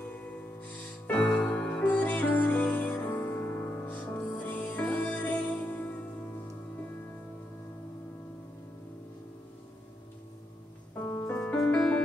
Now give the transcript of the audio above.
(no speech)